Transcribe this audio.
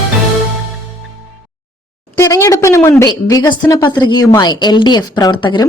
തെരഞ്ഞെടുപ്പിന് മുൻപേ വികസന പത്രികയുമായി LDF പ്രവർത്തകരും.